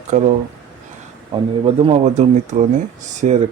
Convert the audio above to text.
કરો અને વધુમાં વધુ મિત્રોને શેર.